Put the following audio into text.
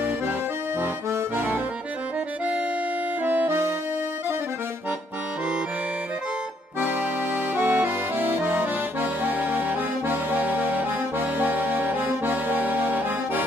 (no speech)